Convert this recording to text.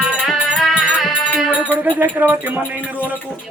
కొడుకు చక్రవర్తి మొన్న ఇన్ని రోజులకు.